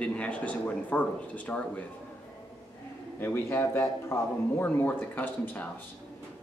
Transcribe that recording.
Didn't hatch because it wasn't fertile to start with. And we have that problem more and more at the Customs House.